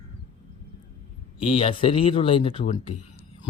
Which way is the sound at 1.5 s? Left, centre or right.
Centre.